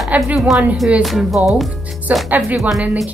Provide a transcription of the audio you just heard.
Everyone who is involved, so everyone in the